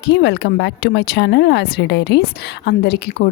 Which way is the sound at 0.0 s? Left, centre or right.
Left.